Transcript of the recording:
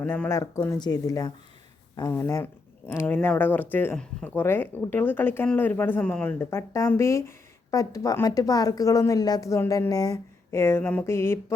നമ്മൾ ഇറക്കുകയൊന്നും ചെയ്തില്ല. അങ്ങനെ പിന്നെ അവിടെ കുറേ കുട്ടികൾക്ക് കളിക്കാനുള്ള ഒരുപാട് സംഭവങ്ങളുണ്ട്. പട്ടാമ്പി മറ്റ് പാർക്കുകളൊന്നും ഇല്ലാത്തത് കൊണ്ട് തന്നെ നമുക്ക്.